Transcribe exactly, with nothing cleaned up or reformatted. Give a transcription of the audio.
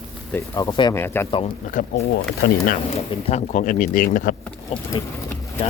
ได้เอากาแฟมาให้อาจารย์ตองนะครับโอ้ทางนี้น้ำก็เป็นทางของแอดมินเองนะครับโอ้ให้อาจารย์